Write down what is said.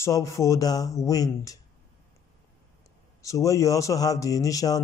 Subfolder wind. So where you also have the initial